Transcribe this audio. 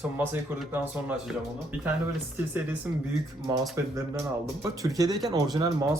Son masayı kurduktan sonra açacağım onu. Bir tane böyle SteelSeries'in büyük mousepad'lerinden aldım. Bak, Türkiye'deyken orijinal mouse